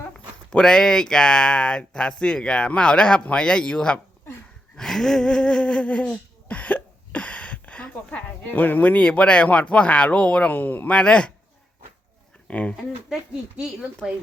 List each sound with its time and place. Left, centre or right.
0.5 s speech: centre
4.8 s a sound: centre
12.5 s speech: centre
14.0 s speech: centre